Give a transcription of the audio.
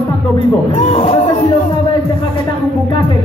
Estando vivo. No sé si lo sabes, deja que te haga un bucaque.